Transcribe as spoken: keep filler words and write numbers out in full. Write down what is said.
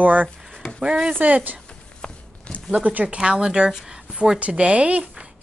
Where is it? Look at your calendar for today.